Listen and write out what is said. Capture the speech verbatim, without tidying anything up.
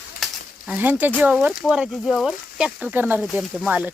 आणि ह्यांच्या जीवावर, पोराच्या जीवावर ट्रॅक्टर करणार होते आमचे मालक.